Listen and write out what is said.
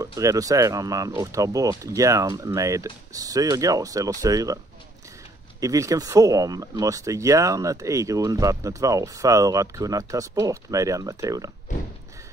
Reducerar man och tar bort järn med syrgas eller syre. I vilken form måste järnet i grundvattnet vara för att kunna tas bort med den metoden?